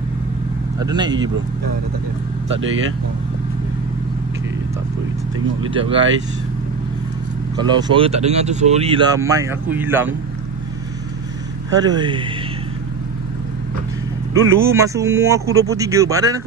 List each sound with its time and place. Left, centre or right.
0.7 s speech: centre
5.6 s speech: centre
7.5 s speech: centre
11.7 s speech: centre
14.3 s speech: centre